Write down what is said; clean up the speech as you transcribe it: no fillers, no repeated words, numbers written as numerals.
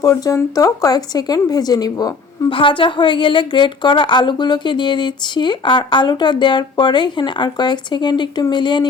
পর্যন্ত কয়েক সেকেন্ড ভেজে নিব। ভাজা হয়ে গেলে গ্রেট করা আলুগুলোকে দিয়ে দিচ্ছি। আর আলুটা দেওয়ার পরে এখানে আর কয়েক সেকেন্ড একটু মিলিয়ে নিব।